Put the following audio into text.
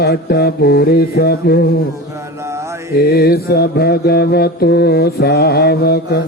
Aṭṭha purisapuggalā, esa bhagavato sāvaka.